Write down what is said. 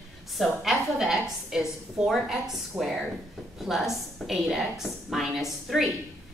So f of x is 4x squared plus 8x minus 3.